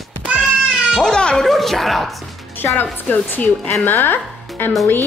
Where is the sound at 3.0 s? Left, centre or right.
Left.